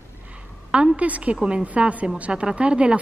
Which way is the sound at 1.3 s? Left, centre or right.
Right.